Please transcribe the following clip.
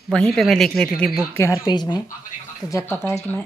वहीं पे मैं लिख लेती थी बुक के हर पेज में। तो जब पता है कि मैं।